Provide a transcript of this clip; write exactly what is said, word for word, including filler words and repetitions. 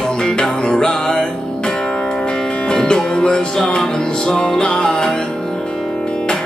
Coming down a ride on the Northwest Arkansas line.